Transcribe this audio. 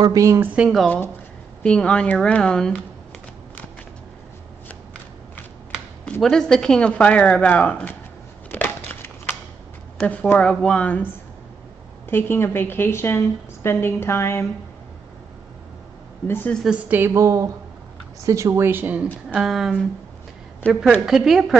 Or being single, being on your own. What is the King of Fire about? The Four of Wands. Taking a vacation, spending time. This is the stable situation. There could be a